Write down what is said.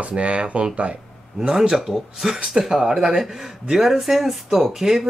すね、本体。なんじゃと。そしたら、あれだね。デュアルセンスとケーブ